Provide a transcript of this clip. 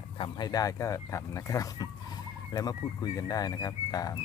ทำให้ได้ก็ทำนะครับ แล้วมาพูดคุยกันได้นะครับ ตาม